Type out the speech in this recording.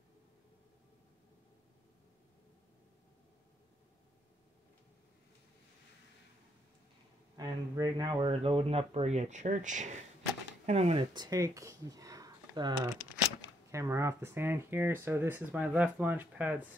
And right now we're loading up Berea Church. And I'm going to take the camera off the stand here. So this is my left launch pad.